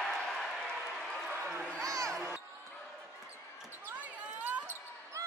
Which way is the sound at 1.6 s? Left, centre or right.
Centre.